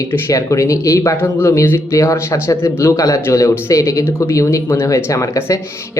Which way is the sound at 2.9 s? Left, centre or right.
Left.